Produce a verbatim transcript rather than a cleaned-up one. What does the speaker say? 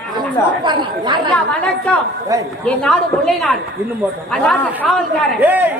ஐயா வணக்கம். என் நாடு முல்லை நாடு. இன்னும் போட்டோம். அந்நாட்டு காவல்காரன். ஏய்.